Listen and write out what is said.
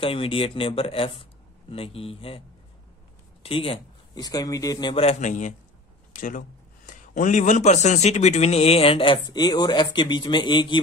Immediate neighbour F नहीं है, ठीक है, इसका immediate neighbour F नहीं है। चलो, only one person sit between A and F, A और एफ के बीच में एक ही।